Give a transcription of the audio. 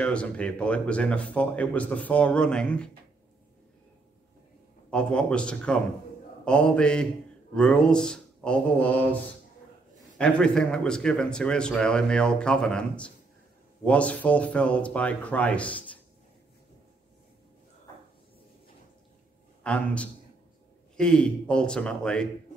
Chosen people. It was the forerunning of what was to come. All the rules, all the laws, everything that was given to Israel in the Old Covenant was fulfilled by Christ. And he ultimately